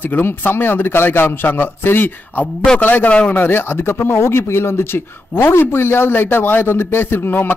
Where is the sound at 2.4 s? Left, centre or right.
Centre.